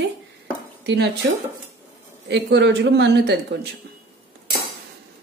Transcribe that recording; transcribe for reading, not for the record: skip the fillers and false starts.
తినొచ్చు, ఎక్కువ రోజులు మన్నుతుంది కొంచెం.